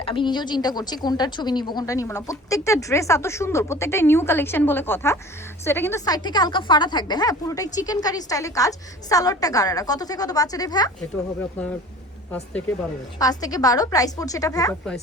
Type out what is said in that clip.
আমি নিজেও চিন্তা করছি কোনটার ছবি নিব, কোনটা নিব না। প্রত্যেকটা ড্রেস এত সুন্দর, প্রত্যেকটা নিউ কালেকশন বলে কথা। সো এটা কিন্তু সাইড থেকে হালকা ফাড়া থাকবে, হ্যাঁ, পুরোটাই চিকেন কারি স্টাইলে কাজ। সালোয়ারটা গারারা। কত থেকে কত বাচ্চাদের ভাইয়া? এটা হবে আপনার 5 থেকে 12 বছর। 5 থেকে 12। প্রাইস পড়ছে এটা ভাইয়া? এটা প্রাইস।